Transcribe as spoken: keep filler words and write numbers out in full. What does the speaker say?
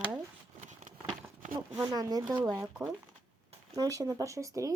Ну, вона недалеко. Вона ще на першій сторінці.